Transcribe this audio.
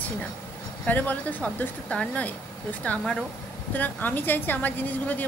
না। তাহলে বলো তো, সব দোষ তো তার নয়, দোষটা আমারও। সুতরাং আমি চাইছি আমার জিনিসগুলো দিয়ে।